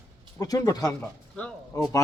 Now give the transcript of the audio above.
প্রচন্ড ঠান্ডা। ও।